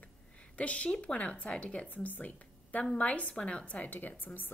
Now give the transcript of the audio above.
The sheep went outside to get some sleep. The mice went outside to get some sleep.